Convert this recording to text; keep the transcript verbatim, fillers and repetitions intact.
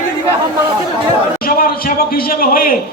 সবার সেবক হিসেবে হয়ে।